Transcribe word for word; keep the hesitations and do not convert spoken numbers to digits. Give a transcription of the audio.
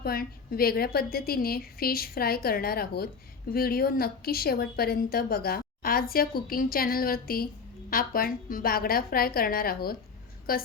आपण वेगळ्या पद्धतीने फिश फ्राय करणार आहोत. व्हिडिओ नक्की शेवटपर्यंत बघा. आज या कुकिंग चॅनलवरती आपण बागडा फ्राय करणार आहोत. कस.